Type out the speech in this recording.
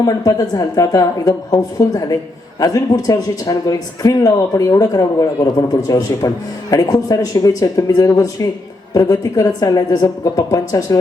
मंडपातच झालं, तर आता एकदम हाऊसफुल झाले. अजून पुढच्या वर्षी छान करू, एक स्क्रीन लावू आपण, एवढं क्राऊड गोळा करू आपण पुढच्या वर्षी पण. आणि खूप साऱ्या शुभेच्छा आहेत. तुम्ही दरवर्षी प्रगती करत चाललाय, जसं पप्पांच्या आशीर्वाद.